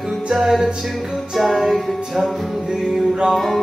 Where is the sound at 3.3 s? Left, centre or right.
Centre.